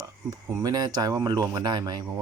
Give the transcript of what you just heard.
ผมไม่แน่ใจว่ามันรวมกันได้ไหมเพราะ